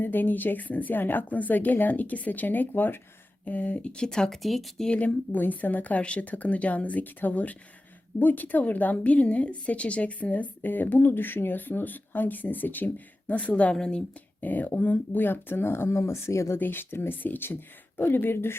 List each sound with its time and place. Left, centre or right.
0.0 s a woman's voice: left; by 4.4 s centre
4.4 s speech: centre
4.9 s a woman's voice: left
13.7 s speech: centre
14.4 s a woman's voice: left
16.6 s speech: left